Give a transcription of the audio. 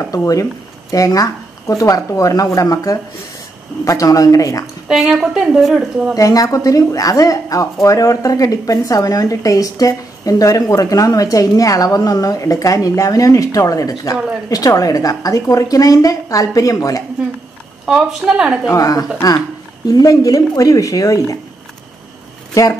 വറുത്ത് കോരും. തേങ്ങ കൊത്ത് വറുത്ത് കോരണ കൂടെ നമുക്ക് പച്ചമുളകും കൂടെ ഇടാം. തേങ്ങാക്കൊത്ത് എന്തോരം എടുത്തു? തേങ്ങാക്കൊത്തിന് അത് ഓരോരുത്തർക്ക് ഡിപ്പെൻസ്, അവനവന്റെ ടേസ്റ്റ് എന്തോരം കുറയ്ക്കണമെന്ന് വെച്ചാൽ ഇന്ന അളവൊന്നൊന്നും എടുക്കാനില്ല. അവനവന് ഇഷ്ടമുള്ളത് എടുക്കുക, ഇഷ്ടമുള്ളത് എടുക്കാം. അത് കുറയ്ക്കുന്നതിന്റെ താല്പര്യം പോലെ. ഓപ്ഷണലാണ്. ആ, ഇല്ലെങ്കിലും ഒരു വിഷയവും ഇല്ല. ചേർത്ത്.